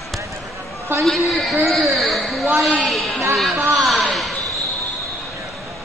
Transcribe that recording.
Hunter Berger, Hawaii, mat 5.